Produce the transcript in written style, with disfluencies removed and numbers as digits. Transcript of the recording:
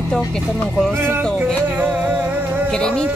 Que son un colorcito medio cremita.